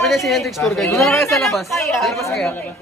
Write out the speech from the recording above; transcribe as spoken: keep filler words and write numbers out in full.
Pwede si Hendrix tour guide. Doon na kaya sa labas. Sa labas kaya.